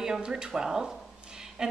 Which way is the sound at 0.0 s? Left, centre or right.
Centre.